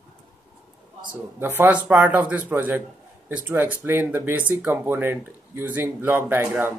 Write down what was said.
So the first part of this project is to explain the basic component using block diagram.